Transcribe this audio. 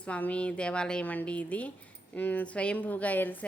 స్వామి దేవాలయం అండి ఇది. స్వయంభూగా.